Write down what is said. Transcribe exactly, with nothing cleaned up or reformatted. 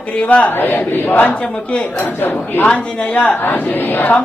Greeva Panchamukhi Anjaneya.